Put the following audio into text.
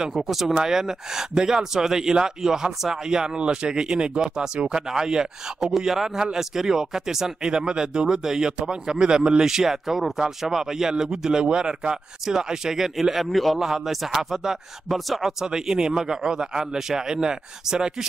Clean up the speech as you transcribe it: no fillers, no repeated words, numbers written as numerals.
Ciidanku ku sugnaayeen. Dagaal socday ilaa iyo hal saac ayaana la sheegay inay goobtaasi uu ka dhacay. Ugu yaraan hal askari oo ka tirsan ciidamada dowladda iyo 10 ka mida maleeshiyaadka ururka Al-Shabaab ayaa lagu dilay weerarka, sida ay sheegeen ilo amni oo la hadlay saxaafadda, balse codsaday inay magacooda aan la shaacin. Saraakiisha.